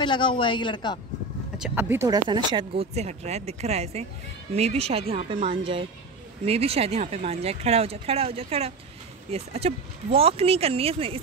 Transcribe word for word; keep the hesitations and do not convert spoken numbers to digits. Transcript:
लगा हुआ है ये लड़का। अच्छा अभी थोड़ा सा ना शायद गोद से हट रहा है, दिख रहा है इसे, मे भी शायद यहाँ पे मान जाए, मे भी शायद यहाँ पे मान जाए। खड़ा हो जा, खड़ा हो जा, खड़ा। यस। अच्छा वॉक नहीं करनी है इसने।